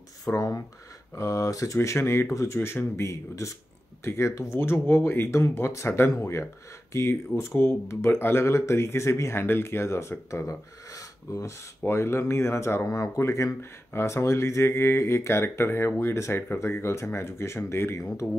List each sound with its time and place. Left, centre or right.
0.2 s speech: left
11.8 s speech: left